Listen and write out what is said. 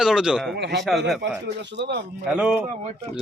ধরেছো। বিশাল ব্যাপার। হ্যালো।